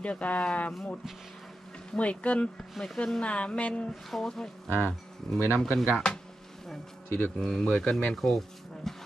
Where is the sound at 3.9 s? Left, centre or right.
Centre.